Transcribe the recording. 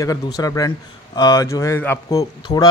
अगर दूसरा ब्रांड जो है आपको थोड़ा